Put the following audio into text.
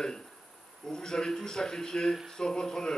Où vous avez tout sacrifié, sauf votre honneur.